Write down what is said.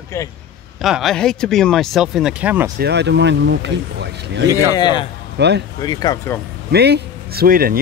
Okay. I hate to be myself in the camera, see, I don't mind more people actually. Where you come from? Right? Where you come from? Me? Sweden.